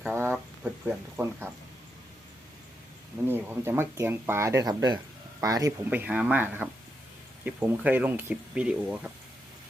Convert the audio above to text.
ครับเพื่อนๆทุกคนครับ วันนี้ผมจะมาแกงปลาเด้อครับ เด้อปลาที่ผมไปหามานะครับ ที่ผมเคยลงคลิปวิดีโอครับ